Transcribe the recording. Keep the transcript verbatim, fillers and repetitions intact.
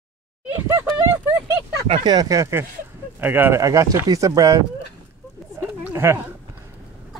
Okay, okay, okay. I got it. I got your piece of bread.